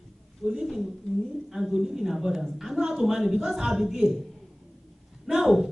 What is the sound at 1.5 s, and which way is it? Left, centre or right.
A woman's voice, centre.